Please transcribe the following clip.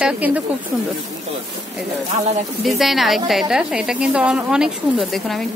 এটা কিন্তু খুব সুন্দর ডিজাইন আরেকটা, এটা কিন্তু অনেক সুন্দর। দেখুন আমি।